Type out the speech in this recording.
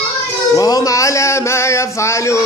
وهم على ما يفعلون.